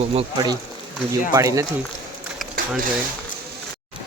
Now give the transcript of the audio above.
મગફળી હજી ઉપાડી નથી માણસોએ.